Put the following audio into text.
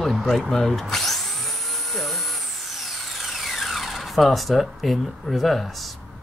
In brake mode, still faster in reverse.